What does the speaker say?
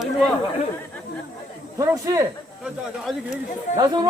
일로 와. 선옥 씨. 아직 여기 있어. 나선호.